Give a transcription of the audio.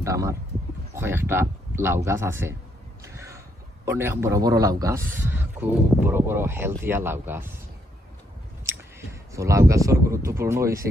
আমার কয়েকটা লাউ গাছ আছে, অনেক বড় বড় লাউ গাছ, খুব বড় বড় হেলথিয়া লাউ গাছ। তো লাউ গাছর গুরুত্বপূর্ণ হয়েছে।